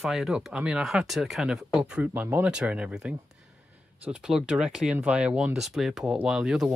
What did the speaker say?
Fired up. I mean, I had to kind of uproot my monitor and everything. So it's plugged directly in via one display port while the other